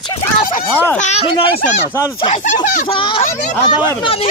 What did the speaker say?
Ha, nə istəməz? Ha, davay.